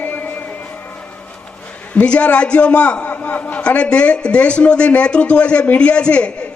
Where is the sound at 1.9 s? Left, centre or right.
Left.